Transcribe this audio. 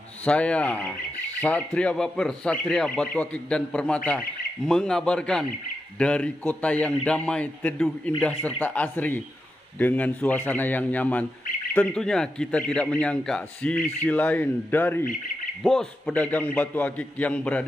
Saya Satria Baper, Satria Batu Akik dan Permata mengabarkan dari kota yang damai, teduh, indah serta asri dengan suasana yang nyaman. Tentunya kita tidak menyangka sisi lain dari bos pedagang batu akik yang berada.